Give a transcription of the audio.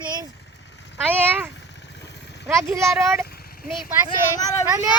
અહીંયા રાજુલા રોડ ની પાસે. અમે.